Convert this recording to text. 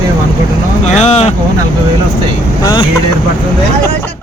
అనుకుంటున్నాం 40,000 వస్తాయి. ఏడు ఏర్పడుతుంది.